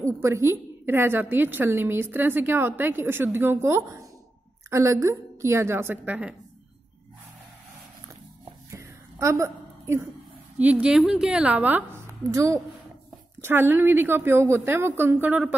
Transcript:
ऊपर ही रह जाती है छलनी में। इस तरह से क्या होता है कि अशुद्धियों को अलग किया जा सकता है। अब ये गेहूं के अलावा जो छालन विधि का उपयोग होता है वो कंकड़ और